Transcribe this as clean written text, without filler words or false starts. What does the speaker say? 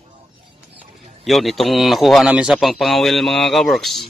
Yun, itong nakuha namin sa pangpangawil mga ka-works.